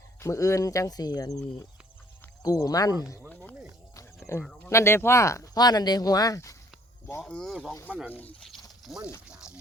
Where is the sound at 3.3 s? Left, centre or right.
Centre.